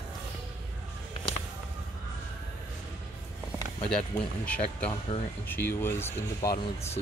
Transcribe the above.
My dad went and checked on her, and she was in the bottom of the